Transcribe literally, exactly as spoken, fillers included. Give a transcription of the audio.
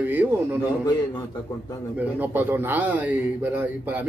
Vivo, no, no, no, no. Pues, nos está contando. ¿Verdad? No pasó nada y, ¿verdad? Y para mí.